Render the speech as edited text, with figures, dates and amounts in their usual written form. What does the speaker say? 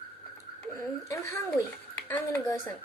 I'm hungry. I'm gonna go some.